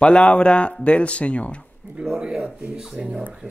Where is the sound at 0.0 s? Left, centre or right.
Left.